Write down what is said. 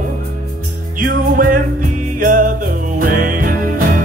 You went the other way.